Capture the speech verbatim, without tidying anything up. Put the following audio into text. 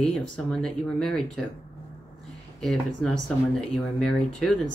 Of someone that you were married to. If it's not someone that you were married to, then